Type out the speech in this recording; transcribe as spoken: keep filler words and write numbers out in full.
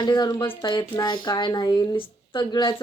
मांडी घालून बसता येत नाही, काय नाही, नुसतं गिळायचं.